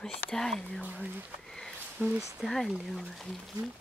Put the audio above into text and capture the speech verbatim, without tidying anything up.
Mustaloon, mustaloon.